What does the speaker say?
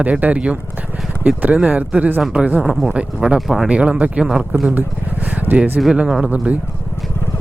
ആദ്യമായിട്ടായിരിക്കും ഇത്രയും നേരത്തെ ഒരു സൺറൈസ് കാണാൻ പോണേ. ഇവിടെ പണികൾ എന്തൊക്കെയോ നടക്കുന്നുണ്ട്, JCB എല്ലാം കാണുന്നുണ്ട്.